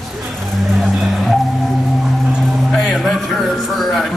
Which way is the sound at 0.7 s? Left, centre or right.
Centre.